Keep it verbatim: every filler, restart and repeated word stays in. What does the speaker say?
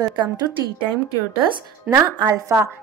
Welcome to Tea Time Tutors. நான் alpha.